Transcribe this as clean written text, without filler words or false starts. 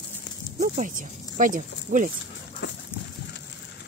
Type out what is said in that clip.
Ну, пойдем, пойдем гулять.